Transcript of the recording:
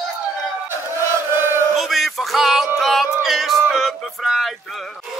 Louis van Gaal, dat is de bevrijder.